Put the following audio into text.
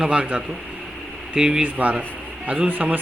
भाग जातो 23 12. अजून समस्या.